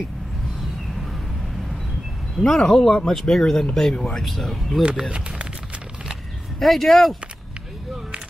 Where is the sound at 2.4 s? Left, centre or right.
Centre.